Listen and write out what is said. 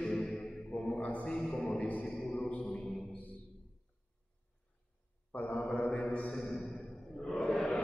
Así como discípulos míos. Palabra del Señor.